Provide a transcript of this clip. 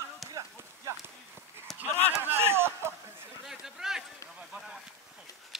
Забрать, забрать!